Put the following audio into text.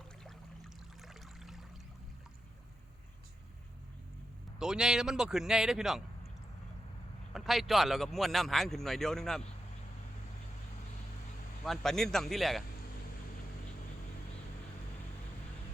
ตัวใหญ่แล้วมันบ่ขึ้นใหญ่ได้อพี่น้อง มันไพ่จอดแล้วกับม้วนน้ำหางขึ้นหน่อยเดียวนึงนะ วันปลานิ่นต่ำที่แรกอะ